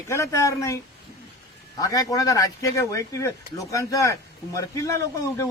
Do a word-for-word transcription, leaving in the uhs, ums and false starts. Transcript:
ऐकायला तयार नाही. हा काय कोणाचा राजकीय काय वैयक्तिक लोकांचा, मरतील ना लोक.